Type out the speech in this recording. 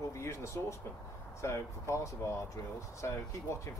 We'll be using the saucepan so for part of our drills, so keep watching.